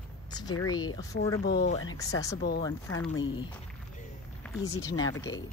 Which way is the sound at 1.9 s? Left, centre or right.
Centre.